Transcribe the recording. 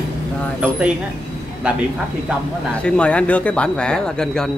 Rồi. Đầu tiên á là biện pháp thi công đó là xin mời anh đưa cái bản vẽ là gần gần.